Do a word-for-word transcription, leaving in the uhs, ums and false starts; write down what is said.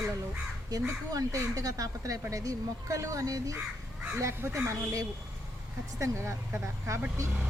ఎందుకు అంటే ఇంతగా తాపత్రయపడేది, మొక్కలు అనేది లేకపోతే మనం లేవు ఖచ్చితంగా కదా. కాబట్టి.